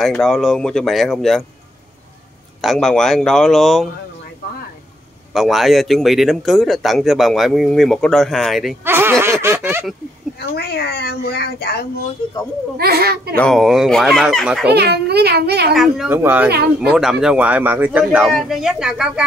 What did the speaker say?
Ăn đôi luôn, mua cho mẹ không vậy? Tặng bà ngoại ăn đôi luôn. Bà ngoại chuẩn bị đi đám cưới đó, tặng cho bà ngoại nguyên một cái đôi hài đi. Ông ấy mua ăn chợ mua cái cũng luôn. Đồ ngoại mà cũng. Cái đầm. Đúng rồi, mua đầm cho ngoại mặc đi chấn động. Đôi dép nào cao cao.